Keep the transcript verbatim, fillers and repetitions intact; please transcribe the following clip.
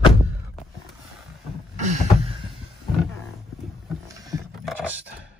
Let me just